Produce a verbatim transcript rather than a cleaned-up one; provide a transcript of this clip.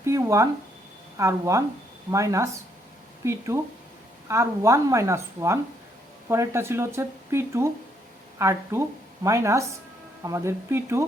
P one R one minus P two R one minus one পরেরটা ছিল হচ্ছে P two R two minus আমাদের P two.